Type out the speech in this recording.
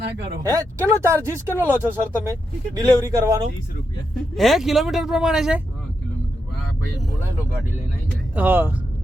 ના કરો. હે, કેટલો ચાર્જીસ કેટલો લો છો સર તમે ડિલિવરી કરવાનો? 30 રૂપિયા. હે, કિલોમીટર પ્રમાણે છે? હા, કિલોમીટર. પણ આ ભાઈ બોલાય લો, ગાડી લઈને આવી જાય. હા.